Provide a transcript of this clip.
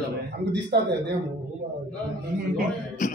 आमकां दिसता ते.